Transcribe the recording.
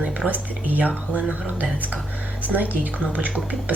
Простір і я, Галина Городецька. Знайдіть кнопочку підписатися.